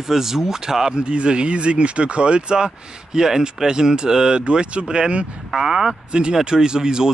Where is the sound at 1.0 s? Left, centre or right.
Right.